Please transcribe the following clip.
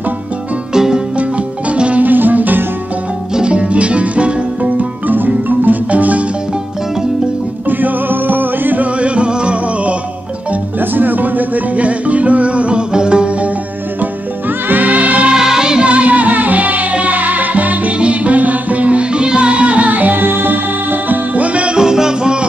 Yo ilo yɔrɔ Lasina Kɔnte terikɛ ilo yɔrɔ.